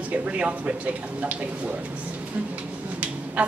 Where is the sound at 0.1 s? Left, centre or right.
Right.